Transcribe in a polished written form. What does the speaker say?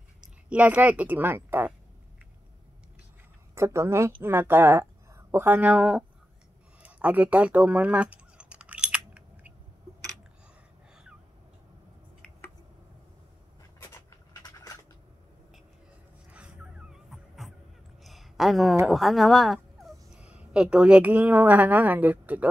癒されてきました。ちょっとね、今からお花をあげたいと思います。お花は、レジン用の花なんですけど。